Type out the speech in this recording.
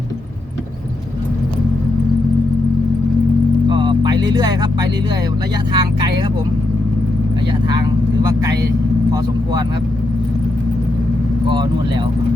ก็ไปเรื่อยๆครับไปเรื่อยๆระยะทางไกลครับผม ระยะทางถือว่าไกลพอสมควรครับ ก็นู่นแล้ว